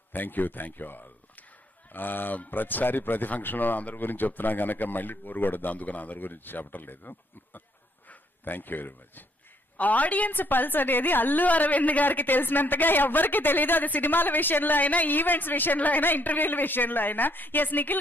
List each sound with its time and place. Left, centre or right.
0.1 s a woman's voice: left